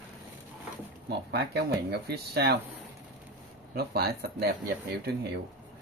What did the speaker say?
Một khóa kéo miệng ở phía sau. Lớp vải sạch đẹp, dẹp hiệu thương hiệu.